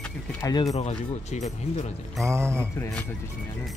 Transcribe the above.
이렇게 달려들어가지고 주기가 더 힘들어져요. 밑으로 내려서 주시면은.